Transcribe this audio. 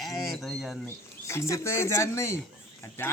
शिंदे जान नाही. शिंदे तर जान नाही.